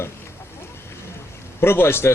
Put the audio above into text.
Пробачте.